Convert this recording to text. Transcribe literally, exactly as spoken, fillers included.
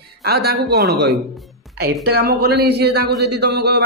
ଆଉ ତାଙ୍କୁ କ'ଣ କହିବୁ? ଆଉ ଏତେ କାମ କଲେଣି ସିଏ, ତାଙ୍କୁ ଯଦି ତମେ କହିବ।